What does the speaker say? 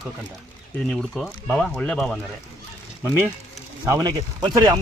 ಕಂದ, ಇದು ನೀವು ಹುಡ್ಕೋ ಬಾವ, ಒಳ್ಳೆ ಬಾವ ಹಂಗಾರೆ. ಮಮ್ಮಿ ಸಾವನೆಗೆ ಒಂದ್ಸರಿ.